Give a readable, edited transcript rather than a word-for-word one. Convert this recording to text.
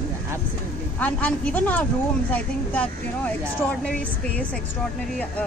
Absolutely. And even our rooms, I think that, you know, extraordinary space, extraordinary.